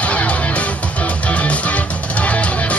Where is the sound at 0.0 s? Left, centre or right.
Left.